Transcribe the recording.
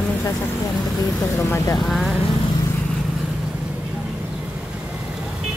Sasakyan dito dumadaan.